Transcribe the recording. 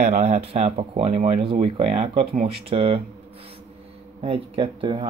Erre lehet felpakolni majd az új kajákat. Most 1, 2,